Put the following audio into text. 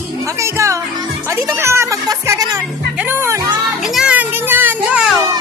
Okay, go. O, dito ka, mag-post ka, ganon. Ganon. Ganyan, ganyan, go.